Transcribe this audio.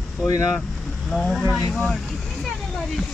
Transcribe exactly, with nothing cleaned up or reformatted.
कोई ना। Oh my God, इतनी ज्यादा बारिश।